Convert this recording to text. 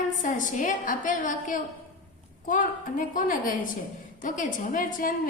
Answer છે, આપેલ વાક્ય કોણ અને કોને કહે છે? તો કે ઝવેરચંદ.